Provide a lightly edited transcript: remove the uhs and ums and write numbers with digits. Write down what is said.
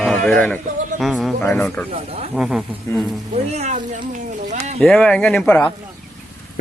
వేరే ఆయనకు ఆయన ఉంటాడు. ఏమా ఇంకా నింపరా?